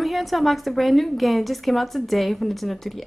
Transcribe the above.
I'm here to unbox the brand new game. It just came out today from Nintendo 3DS.